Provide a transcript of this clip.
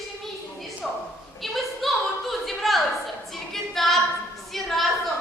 Місяць зійшов. І ми знову тут зібралися. Тільки так, всі разом.